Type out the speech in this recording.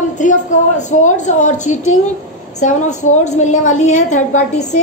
Three of swords और cheating, seven of swords मिलने वाली है थर्ड पार्टी से।